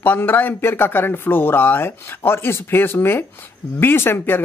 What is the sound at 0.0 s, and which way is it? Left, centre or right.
Speech, left.